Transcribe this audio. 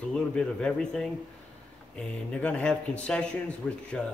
A little bit of everything. And they're going to have concessions, which